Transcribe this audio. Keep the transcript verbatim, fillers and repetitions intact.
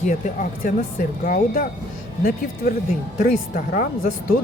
Акція на сир Гауда напівтвердий триста грам за сто.